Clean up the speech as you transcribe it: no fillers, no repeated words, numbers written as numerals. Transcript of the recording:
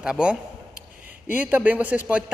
Tá bom? E também vocês podem